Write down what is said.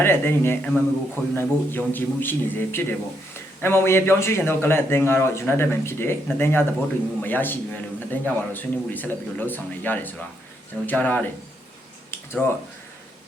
တဲ့အသင်းတွေနဲ့ MMA ကိုခေါ်ယူနိုင်ဖို့ယုံကြည်မှုရှိနေသေးဖြစ်တယ်ပေါ့။ MMA ရဲ့ပြောင်းရွှေ့ရှင်သောကလပ်အသင်းကတော့ United ပင်ဖြစ်တယ်။နှစ်သင်းကြားသဘောတူညီမှုမရရှိပေမဲ့လို့နှစ်သင်းကြားမှာတော့ဆွေးနွေးမှုတွေဆက်လက်ပြီးတော့လှုပ်ဆောင်နေရတယ်ဆိုတာကျွန်တော်ကြားထားတယ်။ဆိုတော့